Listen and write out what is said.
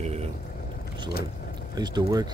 Yeah. So like, I used to work.